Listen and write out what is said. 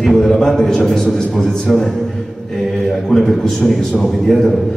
Della banda che ci ha messo a disposizione alcune percussioni che sono qui dietro.